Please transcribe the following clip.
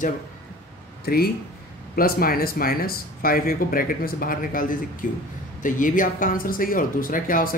जब 3 plus minus minus 5a को bracket में से बाहर निकाल दीजिए क्यू, तो ये भी आपका आंसर सही है। और दूसरा क्या हो सकता